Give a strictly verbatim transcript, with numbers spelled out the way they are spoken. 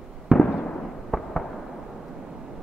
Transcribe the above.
(no speech)